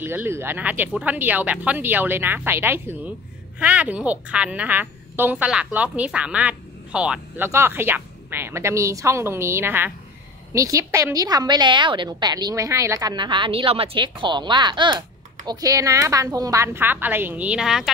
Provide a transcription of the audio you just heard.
เหลือๆนะคะ7 ฟุตท่อนเดียวแบบท่อนเดียวเลยนะ ใส่ได้ถึง 5-6 คันนะคะ ตรงสลักล็อกนี้สามารถถอดแล้วก็ขยับแหมมันจะมีช่องตรงนี้นะคะ มีคลิปเต็มที่ทำไว้แล้ว เดี๋ยวหนูแปะลิงก์ไว้ให้แล้วกันนะคะ อันนี้เรามาเช็คของว่า โอเคนะ บานพงบานพับอะไรอย่างนี้นะคะ